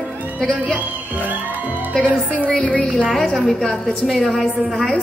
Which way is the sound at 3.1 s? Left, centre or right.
Centre.